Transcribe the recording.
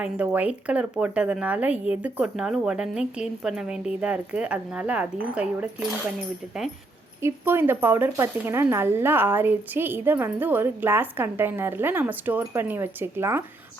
இந்த white colour போட்டதுனால எது கொட்டினாலும் உடனே க்ளீன் பண்ண வேண்டியதாக இருக்குது. அதனால அதையும் கையோட க்ளீன் பண்ணி விட்டுட்டேன். இப்போது இந்த பவுடர் பார்த்திங்கன்னா நல்லா ஆறிடுச்சு. இதை வந்து ஒரு கிளாஸ் கண்டெய்னரில் நம்ம ஸ்டோர் பண்ணி வச்சுக்கலாம்.